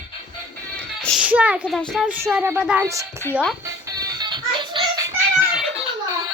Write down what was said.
Şu arkadaşlar, şu arabadan çıkıyor. Açmışlar artık onu.